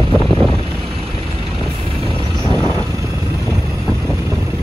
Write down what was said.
(no speech)